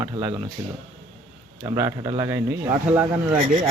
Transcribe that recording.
আঠা লাগানো ছিল। আমরা আঠাটা লাগাই নই। আঠা লাগানোর আগে।